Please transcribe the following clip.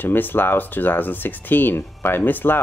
To Miss Laos 2016 by Miss Laos.